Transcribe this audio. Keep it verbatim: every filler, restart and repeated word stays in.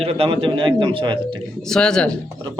দাম যাবে না একদম ছয় হাজার টাকা। ছয় হাজার।